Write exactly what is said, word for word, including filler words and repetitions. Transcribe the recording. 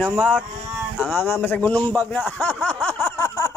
Namak, ang nga masag bunumbag na.